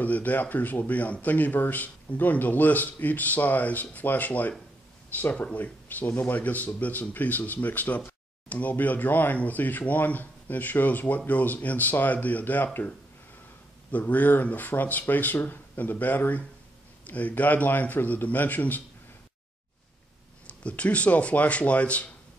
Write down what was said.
The adapters will be on Thingiverse. I'm going to list each size flashlight separately so nobody gets the bits and pieces mixed up. And there'll be a drawing with each one. It shows what goes inside the adapter, the rear and the front spacer and the battery, a guideline for the dimensions. The 2-cell flashlights